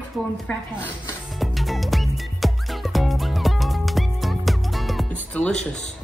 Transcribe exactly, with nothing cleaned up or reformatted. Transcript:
Corn frappe. It's delicious.